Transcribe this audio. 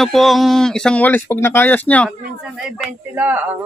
Ano po ang isang walis pag nakayas niya? Pag minsan ay 20 lang.